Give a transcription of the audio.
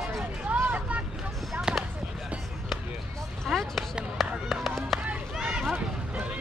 I had two similar. What?